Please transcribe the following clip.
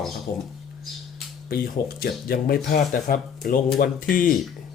ครับผม ปี 67 ยังไม่พลาดนะครับ ลงวันที่